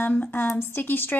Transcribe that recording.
sticky strips.